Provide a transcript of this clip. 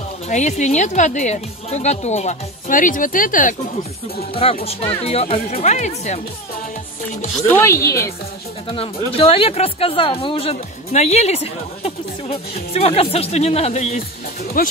А если нет воды, то готово. Смотрите, вот эта ракушка, вот ее открываете. Что есть? Это нам человек рассказал, мы уже наелись всего, оказывается, что не надо есть. В общем,